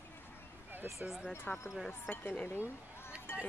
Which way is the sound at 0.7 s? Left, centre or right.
Right.